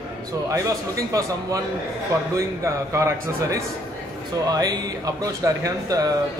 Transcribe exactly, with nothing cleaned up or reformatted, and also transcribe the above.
So I was looking for someone for doing uh, car accessories. So I approached Arihant uh,